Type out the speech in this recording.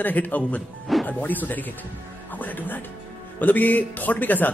I hit a woman? Her body is so delicate. How can I do that? मतलब ये thought भी कैसे आता?